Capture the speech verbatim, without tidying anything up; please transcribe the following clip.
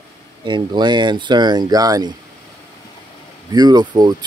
In Glen Sarangani. Beautiful.